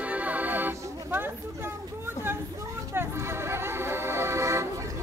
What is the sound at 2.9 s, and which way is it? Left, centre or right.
Music, right.